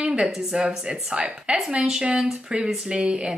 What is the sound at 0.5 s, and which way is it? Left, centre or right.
A woman's voice, centre.